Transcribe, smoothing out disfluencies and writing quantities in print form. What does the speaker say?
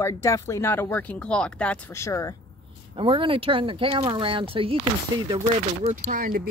Are definitely not a working clock, that's for sure. And we're going to turn the camera around so you can see the river. We're trying to be